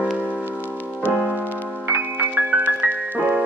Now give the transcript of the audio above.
(no speech)